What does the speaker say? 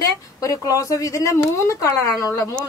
ഒരു ക്ലോസ്. ഇതിന്റെ 3 കളറാണുള്ളത്.